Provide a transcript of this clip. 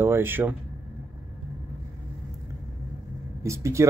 Давай еще. Из 5